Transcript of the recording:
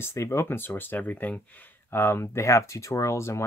They've open sourced everything. They have tutorials and